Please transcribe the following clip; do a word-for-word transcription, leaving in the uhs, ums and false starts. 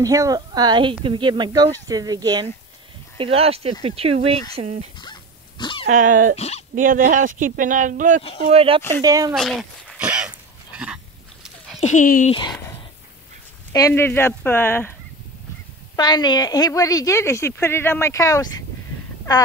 He'll, uh, he's gonna get my ghosted again. He lost it for two weeks, and uh, the other housekeeper and I looked for it up and down. I mean, he ended up uh, finding it. He, what he did is he put it on my cows.